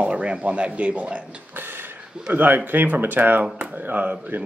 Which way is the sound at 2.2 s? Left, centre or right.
Right.